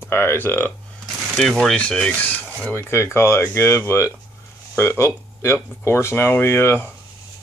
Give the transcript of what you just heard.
Alright, so 246. I mean, we could call that good, but for the, oh, yep, of course, now we